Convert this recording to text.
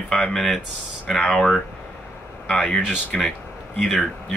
5 minutes, an hour, you're just gonna either